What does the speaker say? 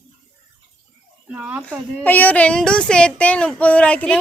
40. ஐயோ, ரெண்டும் சேர்த்தே 30 ரூபாய்க்கு தான்.